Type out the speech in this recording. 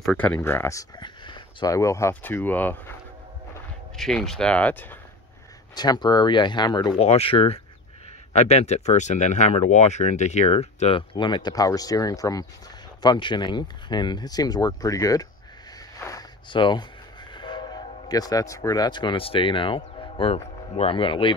For cutting grass. So I will have to change that. Temporary, I hammered a washer. I bent it first and then hammered a washer into here to limit the power steering from functioning, and it seems to work pretty good. So I guess that's where that's going to stay now, or where I'm going to leave.